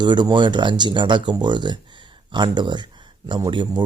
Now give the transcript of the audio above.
விடுமோ என்று அஞ்சி நடக்கும் பொழுது ஆண்டவர் நம்முடைய முழு